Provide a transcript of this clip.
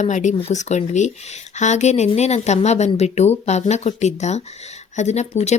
ಮಾಡಿ ಮುಗಿಸ್ಕೊಂಡ್ವಿ. ಹಾಗೆ ನಿನ್ನೆ ನನ್ನ ತಮ್ಮ ಬಂದುಬಿಟ್ಟು ಬಾಗ್ನ ಕೊಟ್ಟಿದ್ದ, ಅದನ್ನು ಪೂಜೆ.